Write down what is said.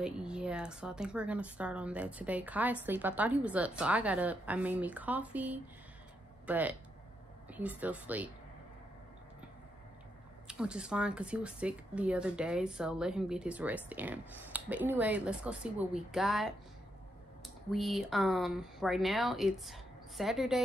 But yeah, so I think we're gonna start on that today. Kai asleep. I thought he was up, so I got up. I made me coffee, but he's still asleep, which is fine because he was sick the other day, so let him get his rest in. But anyway, let's go see what we got. We right now it's Saturday.